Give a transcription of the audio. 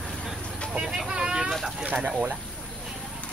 ครบแล้ว น่าจะโอแล้ว